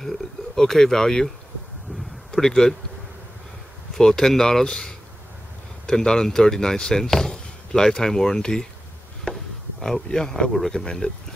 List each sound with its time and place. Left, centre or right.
0.0 s speech: centre
2.3 s speech: centre
3.9 s speech: centre
9.2 s bee: centre
10.7 s speech: centre